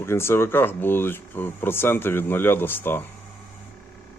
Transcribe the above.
По кінцевиках будуть проценти від 0 до 100.